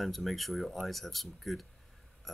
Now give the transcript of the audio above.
To make sure your eyes have some good.